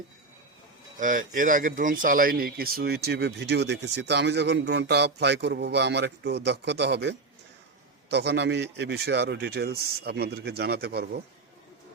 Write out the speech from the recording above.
এর আগে ড্রোন চালাইনি, কিছু ইউটিউবে ভিডিও দেখেছি। তো আমি যখন ড্রোনটা ফ্লাই করব বা আমার একটু দক্ষতা হবে, তখন আমি এ বিষয়ে আরও ডিটেলস আপনাদেরকে জানাতে পারবো।